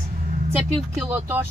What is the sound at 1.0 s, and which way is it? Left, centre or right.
Speech, centre.